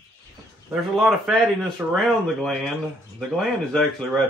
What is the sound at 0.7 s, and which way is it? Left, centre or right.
A man's voice, centre.